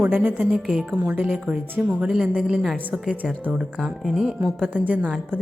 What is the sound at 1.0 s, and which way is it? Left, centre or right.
Speech, right.